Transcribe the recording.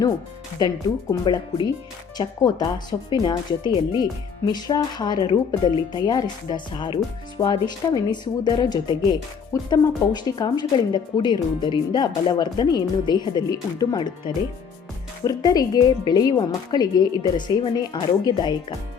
ದಂಟು, ಕುಂಬಳಕುಡಿ, ಚಕ್ಕೋತ ಸೊಪ್ಪಿನ ಜೊತೆಯಲ್ಲಿ ಮಿಶ್ರಾಹಾರ ರೂಪದಲ್ಲಿ ತಯಾರಿಸಿದ ಸಾರು ಸ್ವಾದಿಷ್ಟವೆನಿಸುವುದರ ಜೊತೆಗೆ ಉತ್ತಮ ಪೌಷ್ಟಿಕಾಂಶಗಳಿಂದ ಕೂಡಿರುವುದರಿಂದ ಬಲವರ್ಧನೆಯನ್ನು ದೇಹದಲ್ಲಿ ಉಂಟು ಮಾಡುತ್ತದೆ. ವೃದ್ಧರಿಗೆ, ಬೆಳೆಯುವ ಮಕ್ಕಳಿಗೆ ಇದರ ಸೇವನೆ ಆರೋಗ್ಯದಾಯಕ.